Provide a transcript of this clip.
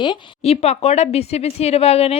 ಈ ಪಕೋಡ ಬಿಸಿ ಬಿಸಿ ಇರುವಾಗನೇ.